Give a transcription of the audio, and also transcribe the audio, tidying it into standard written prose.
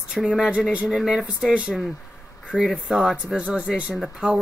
Turning imagination into manifestation, creative thoughts, visualization, the power.